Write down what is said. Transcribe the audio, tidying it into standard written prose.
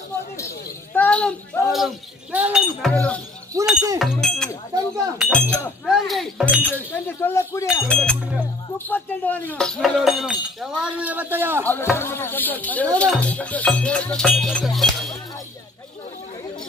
தாளம் மேளம் மேளம் முரசு தங்கம் வேங்கை என்று சொல்லக்கூடிய 32 வாதிகளும் எவ்வாறு பத்தையா?